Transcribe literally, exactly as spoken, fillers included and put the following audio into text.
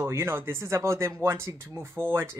You know, this is about them wanting to move forward.